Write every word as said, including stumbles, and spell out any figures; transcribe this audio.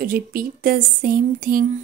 Repeat the same thing.